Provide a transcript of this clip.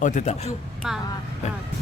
됐다. 족발.